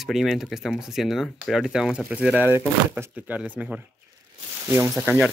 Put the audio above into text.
Experimento que estamos haciendo, ¿no? Pero ahorita vamos a proceder a dar de comer para explicarles mejor. Y vamos a cambiar.